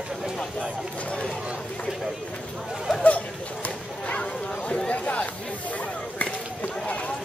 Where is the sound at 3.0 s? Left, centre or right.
Left.